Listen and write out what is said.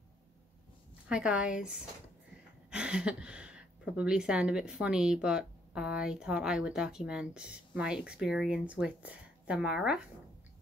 Hi guys. Probably sound a bit funny, but I thought I would document my experience with the Mara.